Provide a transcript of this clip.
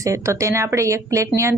તો તેને આપણે એક પ્લેટની અંદર.